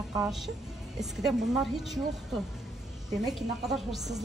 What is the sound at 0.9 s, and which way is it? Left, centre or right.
Speech, centre.